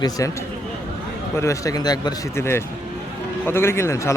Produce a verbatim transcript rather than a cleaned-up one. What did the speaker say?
Recent পরিবেশটা কিন্তু একবার শিথিল হয়ে আসছে। কত করে কিনলেন?